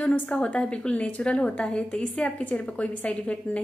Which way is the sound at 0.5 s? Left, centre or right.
Left.